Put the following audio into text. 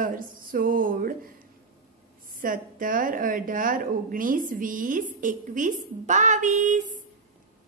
16, 17, 18, 19, 20, 21, 22.